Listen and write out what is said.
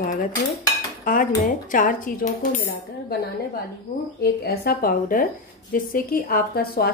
स्वागत है। आज मैं चार चीज़ों को मिलाकर बनाने वाली हूँ एक ऐसा पाउडर जिससे कि आपका स्वास्थ्य।